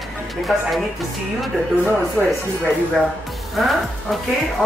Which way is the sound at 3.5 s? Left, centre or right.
Centre.